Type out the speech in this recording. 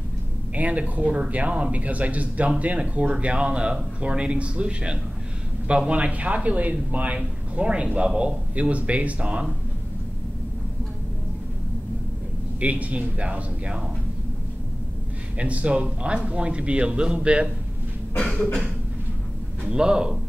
and a quarter gallon because I just dumped in a quarter gallon of chlorinating solution. But when I calculated my chlorine level, it was based on 18,000 gallons. And so I'm going to be a little bit low.